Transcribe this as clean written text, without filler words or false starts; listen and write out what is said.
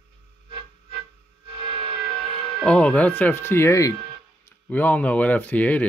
Oh, that's FT8. We all know what FT8